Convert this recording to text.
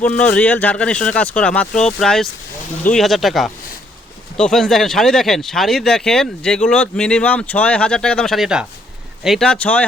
সম্পূর্ণ রিয়েল ঝাড়খান্ড স্টোনের কাজ করা, মাত্র প্রাইস 2000 টাকা। তো ফ্রেন্ডস দেখেন শাড়ি, দেখেন শাড়ি দেখেন, যেগুলো মিনিমাম 6000 টাকা দাম শাড়ি। এটা 6।